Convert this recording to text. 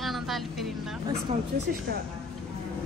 കാണാൻ താല്പര്യമുണ്ടോ? സ്കൾപ്ചേഴ്സ് ഇഷ്ടമാണ്.